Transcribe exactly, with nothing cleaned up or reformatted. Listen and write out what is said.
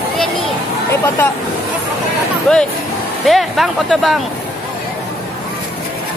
Ini. Eh foto. Woi, Dek, Bang, foto Bang.